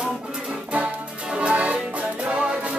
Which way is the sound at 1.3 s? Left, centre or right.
Right.